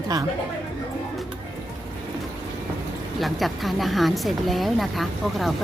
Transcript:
ค่ะ หลังจากทานอาหารเสร็จแล้วนะคะ พวกเราก็